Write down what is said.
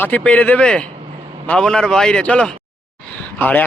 হাতি পেরে দেবে ভাবনার বাইরে। চলো। আর।